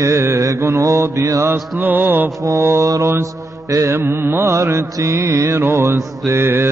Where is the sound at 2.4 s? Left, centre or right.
Right.